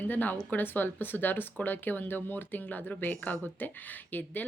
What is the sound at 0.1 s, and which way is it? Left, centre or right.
Speech, left.